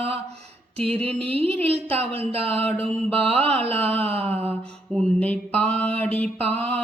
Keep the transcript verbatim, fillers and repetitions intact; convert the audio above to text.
திருநீரில் தவழ்ந்தாடும் பாலா, உன்னை பாடி.